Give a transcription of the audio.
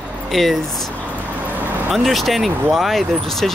Is understanding why their decision.